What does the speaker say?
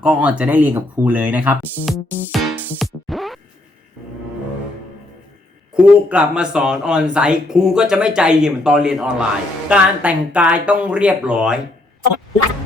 ก็จะได้เรียนกับครูเลยนะครับ ครูกลับมาสอน onsite ครูก็จะไม่ใจเย็นเหมือนตอนเรียนออนไลน์ การแต่งกายต้องเรียบร้อย